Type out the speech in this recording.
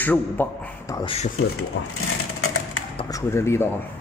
15磅打了14处啊，打出这力道啊。